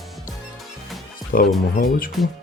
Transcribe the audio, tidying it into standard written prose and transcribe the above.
Ставимо галочку.